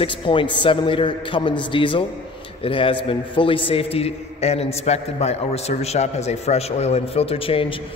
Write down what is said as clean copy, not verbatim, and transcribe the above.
6.7 liter Cummins diesel. It has been fully safety and inspected by our service shop, has a fresh oil and filter change.